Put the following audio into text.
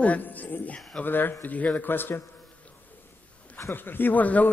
Over there, did you hear the question? He wanted to know.